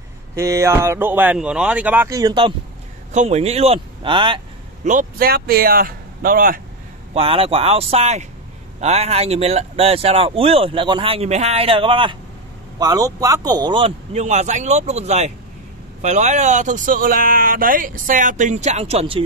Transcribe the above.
Thì độ bền của nó thì các bác cứ yên tâm, không phải nghĩ luôn. Đấy, lốp dép thì đâu rồi? Quả này quả outside. Đấy, 2015 đây xem nào. Úi rồi, lại còn 2012 đây các bác ạ. Quả lốp quá cổ luôn, nhưng mà rãnh lốp nó còn dày. Phải nói là thực sự là đấy, xe tình trạng chuẩn chỉ.